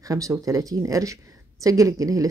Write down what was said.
35 قرش. سجل الجنيه.